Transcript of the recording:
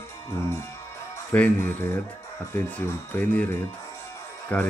Un Penny Red, atenție, un Penny Red, care